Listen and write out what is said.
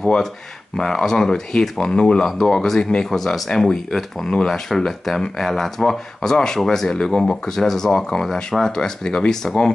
Volt, már az Android 7.0 dolgozik, méghozzá az EMUI 5.0-ás felülettel ellátva. Az alsó vezérlő gombok közül ez az alkalmazás váltó, ez pedig a visszagomb.